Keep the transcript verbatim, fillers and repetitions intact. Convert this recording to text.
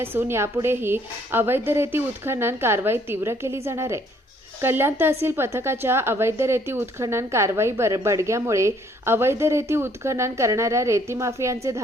असून यापुढेही अवैध रेती उत्खनन कारवाई तीव्र केली जाणार आहे. कल्याण तहसील पथकाच्या अवैध रेती उत्खनन कारवाई बडग्यामुळे अवैध रेती उत्खनन करणाऱ्या रेती माफियांचे.